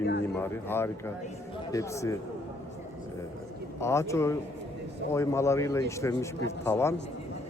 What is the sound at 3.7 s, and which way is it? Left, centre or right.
A man's voice, centre.